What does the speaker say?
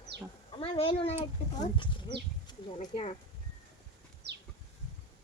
அம்மா, வேணும்னா எடுத்துக்கோ. எனக்கே.